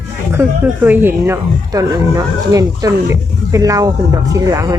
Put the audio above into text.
คือเคยเห็นเนาะต้นอันนี้เนาะ แม่นต้นเป็นเหล่าขึ้นดอกสีเหลือง